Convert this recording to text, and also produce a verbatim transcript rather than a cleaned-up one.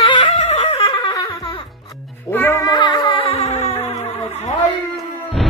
Olamaz. Hayır.